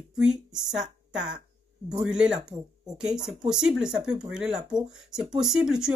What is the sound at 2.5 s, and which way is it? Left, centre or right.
Speech, centre.